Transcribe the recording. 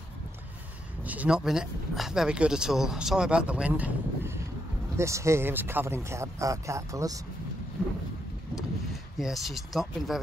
She's not been very good at all. Sorry about the wind. This here is covered in caterpillars. Yeah, she's not been very